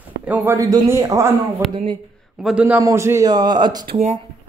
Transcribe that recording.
Et on va lui donner... Ah non, on va donner à manger à Titouan.